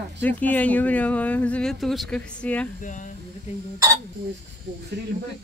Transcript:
Такие они прямо в завитушках все. Да.